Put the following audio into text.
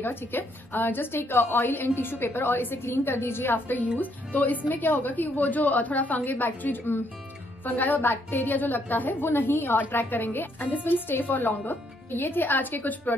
ठीक है, just take oil and tissue paper और इसे क्लीन कर दीजिए आफ्टर यूज। तो इसमें क्या होगा कि वो जो थोड़ा फंगाई और बैक्टीरिया जो लगता है वो नहीं अट्रैक्ट करेंगे and this will stay for longer. ये थे आज के कुछ।